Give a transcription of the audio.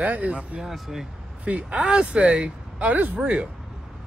That is my fiance. Fiance? Oh, this real.